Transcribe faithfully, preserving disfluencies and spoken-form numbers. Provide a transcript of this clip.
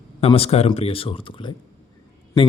നമസ്കാരം പ്രിയ സുഹൃത്തുക്കളെ.